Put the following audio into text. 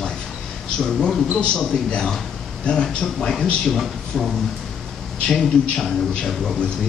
Life. So I wrote a little something down. Then I took my instrument from Chengdu, China, which I brought with me.